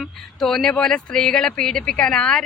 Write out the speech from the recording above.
തോന്നിയ പോലെ സ്ത്രീകളെ പീഡിപ്പിക്കാൻ.